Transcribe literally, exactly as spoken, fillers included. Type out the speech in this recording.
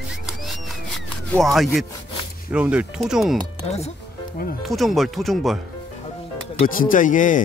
와, 이게 여러분들 토종, 토종벌, 토종벌. 이거 진짜 이게.